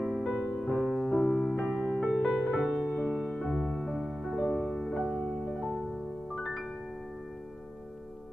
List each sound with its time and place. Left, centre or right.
0.0 s music: centre
0.7 s piano: centre
1.8 s music: centre